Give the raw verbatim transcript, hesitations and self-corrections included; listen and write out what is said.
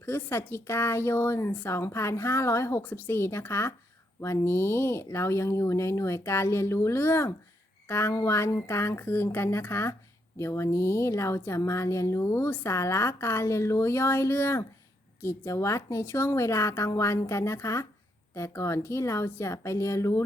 พฤศจิกายน สองพันห้าร้อยหกสิบสี่ นะคะ วันนี้เรายังอยู่ในหน่วยการเรียนรู้เรื่อง กลางวันกลางคืนกันนะคะ เดี๋ยววันนี้เราจะมาเรียนรู้สาระการเรียนรู้ย่อยเรื่อง กิจวัตรในช่วงเวลากลางวันกันนะคะ แต่ก่อนที่เราจะไปเรียนรู้